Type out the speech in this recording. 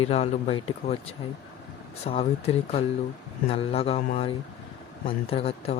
శరీరాలు బయటకు వచ్చాయి. సావిత్రి కళ్ళు నల్లగా మారి మంత్రగత్తె.